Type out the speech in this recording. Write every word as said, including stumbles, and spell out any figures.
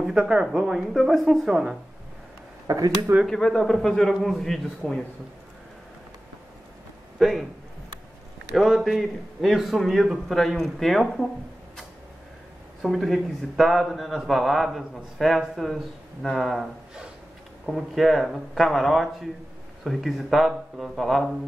Movida a carvão ainda, mas funciona. Acredito eu que vai dar pra fazer alguns vídeos com isso. Bem, eu andei meio sumido por aí um tempo. Sou muito requisitado, né, nas baladas, nas festas, na... como que é? No camarote. Sou requisitado pelas baladas.